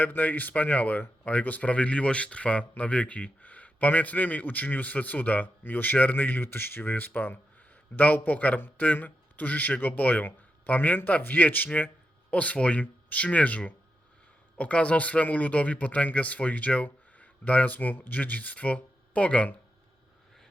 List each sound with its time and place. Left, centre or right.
0.0 s a man's voice: left